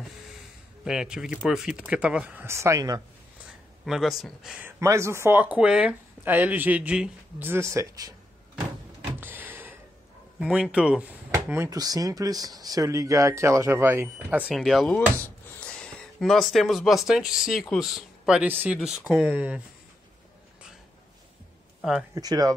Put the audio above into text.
Tive que pôr fita porque tava saindo um negocinho. Mas o foco é a LG de 17. Muito, muito simples. Se eu ligar aqui, ela já vai acender a luz. Nós temos bastante ciclos parecidos com... Ah, eu tirei ela.